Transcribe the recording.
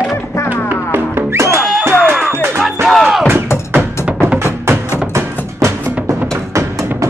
Let's go!